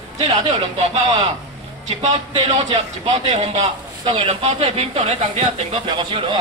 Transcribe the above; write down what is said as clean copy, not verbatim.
这内底有两大包啊，一包底卤汁，一包底风肉，当然两包底品，当咧当时电锅撇个烧落啊。